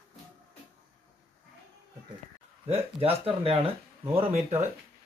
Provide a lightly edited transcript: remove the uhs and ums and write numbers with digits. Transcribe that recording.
ഇത് ജാസ്റ്ററിന്റെ ആണ്. 100 മീറ്റർ.